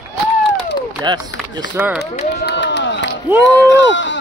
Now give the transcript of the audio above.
Yes, yes, sir. Woo!